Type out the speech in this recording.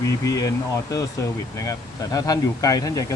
VPN Auto Service นะครับ แต่ถ้าท่านอยู่ไกลท่านอยากจะ